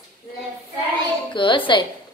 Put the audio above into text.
Les feuilles. Good. Say.